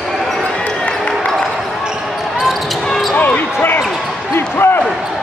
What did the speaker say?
Oh, he traveled. He traveled.